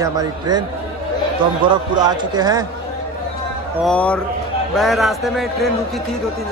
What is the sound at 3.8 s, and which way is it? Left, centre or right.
A man's voice, centre.